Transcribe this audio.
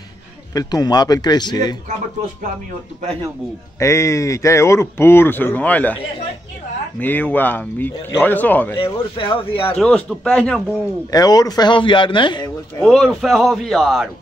Pra ele tomar, pra ele crescer. O cabo trouxe pra mim outro do Pernambuco. Eita, é ouro puro, seu João, olha. Meu amigo, olha só, velho. É ouro ferroviário. Trouxe do Pernambuco. É ouro ferroviário, né? É ouro ferroviário.